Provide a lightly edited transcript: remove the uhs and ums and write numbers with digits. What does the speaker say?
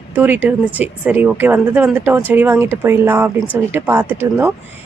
தூறிட்டு இருந்துச்சு. சரி ஓகே, வந்தது வந்துட்டோம், செடி வாங்கிட்டு போயிடலாம் அப்படின்னு சொல்லிட்டு பார்த்துட்டு இருந்தோம்.